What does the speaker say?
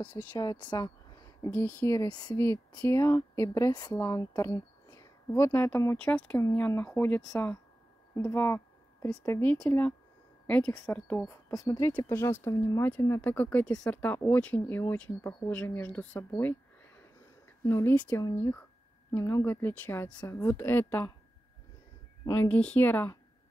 Посвящается гейхеры Sweet Tea и Brass Lantern. Вот на этом участке у меня находятся два представителя этих сортов. Посмотрите, пожалуйста, внимательно, так как эти сорта очень и очень похожи между собой, но листья у них немного отличаются. Вот эта гейхера.